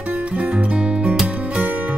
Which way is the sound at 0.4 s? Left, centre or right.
Right.